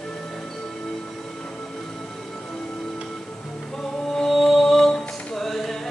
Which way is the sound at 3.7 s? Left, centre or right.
Centre.